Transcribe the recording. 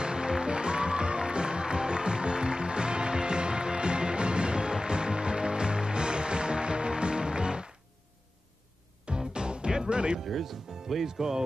Get ready. Please call.